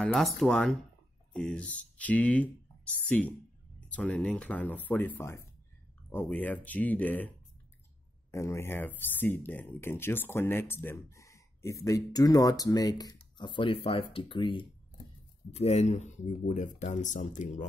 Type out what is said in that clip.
Last one is GC. It's on an incline of 45. Oh, we have G there and we have C there. We can just connect them. If they do not make a 45 degree, then we would have done something wrong.